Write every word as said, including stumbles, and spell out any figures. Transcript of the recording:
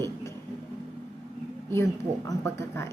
Yun po ang pagkakaiba.